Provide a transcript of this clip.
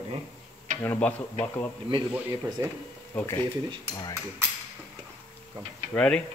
You want to buckle up? The middle button you press, eh? Okay. After you finish? All right. Okay. Come. Ready?